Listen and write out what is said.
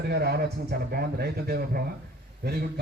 గారి ఆలోచన చాలా బాగుంది. రైతు దేవోభవ, వెరీ గుడ్.